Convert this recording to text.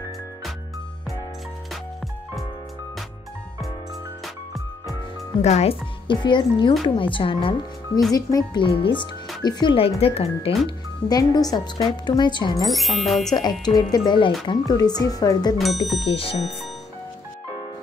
Guys, if you are new to my channel, visit my playlist. If you like the content, then do subscribe to my channel and also activate the bell icon to receive further notifications.